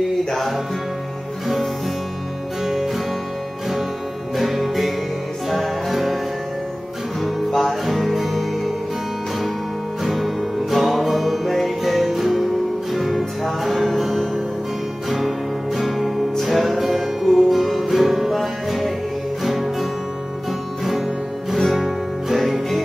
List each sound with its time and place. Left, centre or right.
2.6 s music: centre
4.4 s music: centre
7.2 s music: centre
10.0 s music: centre
21.7 s music: centre